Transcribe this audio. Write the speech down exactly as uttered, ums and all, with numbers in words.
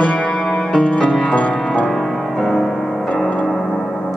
(no speech)